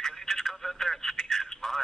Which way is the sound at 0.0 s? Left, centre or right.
Centre.